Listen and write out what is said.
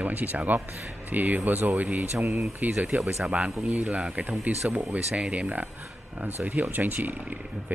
Nếu anh chị trả góp. Thì vừa rồi thì trong khi giới thiệu về giá bán cũng như là cái thông tin sơ bộ về xe thì em đã giới thiệu cho anh chị về.